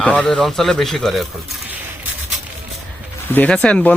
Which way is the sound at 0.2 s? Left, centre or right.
Centre.